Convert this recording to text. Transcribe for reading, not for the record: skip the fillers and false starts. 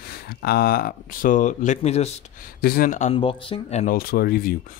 So let me just, this is an unboxing and also a review.